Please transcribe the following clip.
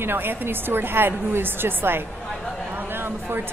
You know, Anthony Stewart Head, who is just like, all down before.